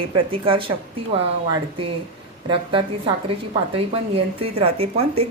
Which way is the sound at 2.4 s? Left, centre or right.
Right.